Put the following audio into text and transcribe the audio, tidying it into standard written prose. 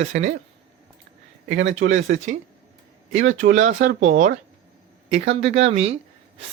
এখানে চলে এসেছি। এবার চলে আসার পর এখান থেকে আমি